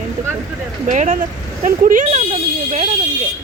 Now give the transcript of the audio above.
ಬೇಡ, ನಾನು ಕುಡಿಯಲ್ಲ, ನನಗೆ ಬೇಡ ನನಗೆ.